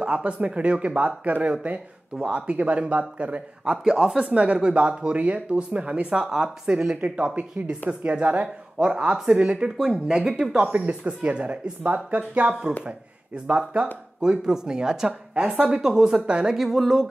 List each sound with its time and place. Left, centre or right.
0.0 s speech: right
3.7 s speech: centre
7.3 s a woman's voice: right
14.2 s speech: centre
16.5 s speech: centre